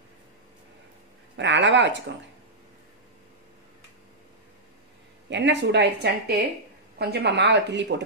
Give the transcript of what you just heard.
ஒரு அளவாக வச்சுக்கோங்க. எண்ணெய் சூடாயிருச்சான்ட்டு கொஞ்சமாக மாவை கிள்ளி போட்டு.